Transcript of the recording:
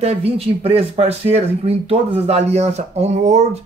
Até 20 empresas parceiras, incluindo todas as da aliança Onward.